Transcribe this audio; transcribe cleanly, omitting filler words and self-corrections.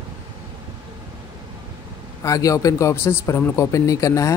आ गया ओपन का ऑप्शन, पर हम लोग को ओपन नहीं करना है।